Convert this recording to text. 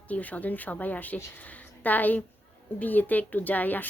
আত্মীয় স্বজন সবাই আসে, তাই বিয়েতে একটু যাই।